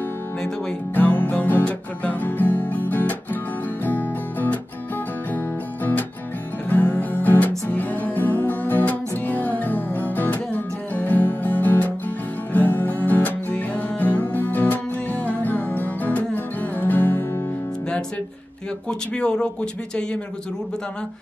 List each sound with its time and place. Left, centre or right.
0.9 s music: left
1.6 s guitar: left
3.8 s music: left
6.7 s music: left
18.9 s speech: centre